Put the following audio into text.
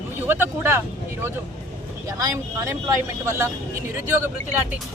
యువత కూడా ఈరోజు అన్ఎంప్లాయ్మెంట్ వల్ల, ఈ నిరుద్యోగ భృతి లాంటి.